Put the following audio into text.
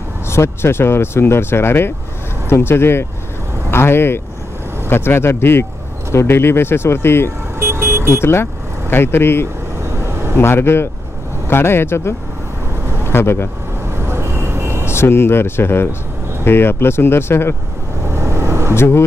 स्वच्छ शहर, सुंदर शहर. अरे, तुमचे जे आहे कचऱ्याचा ढीग, तो डेली बेसिसवरती उचला, काहीतरी मार्ग काढा याच्यातून. हा बघा, सुंदर शहर, हे आपलं सुंदर शहर जुहू.